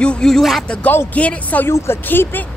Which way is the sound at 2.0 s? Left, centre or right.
Left.